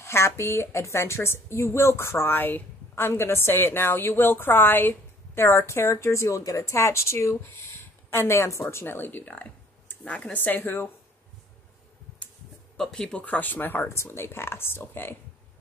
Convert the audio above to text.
Happy, adventurous. You will cry. I'm gonna say it now. You will cry. There are characters you will get attached to, and they unfortunately do die. I'm not gonna say who, but people crushed my hearts when they passed, okay?